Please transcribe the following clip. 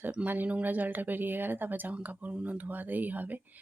মানে নোংরা জলটা বেরিয়ে গেলে তারপর জামা কাপড়গুলো ধোয়াতেই হবে।